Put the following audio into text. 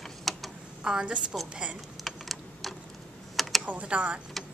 On the spool pin. Hold it on.